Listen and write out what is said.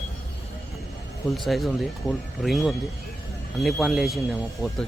Full size ఉంది, full ring ఉంది. అన్ని పనులు వేసిందేమో పోతు.